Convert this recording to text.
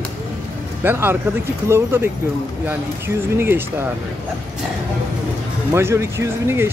Ben arkadaki Clover'da bekliyorum. Yani 200 bini geçti abi. Major 200 bini geçti.